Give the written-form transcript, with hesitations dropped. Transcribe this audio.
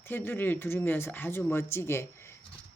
테두리를 두르면서 아주 멋지게.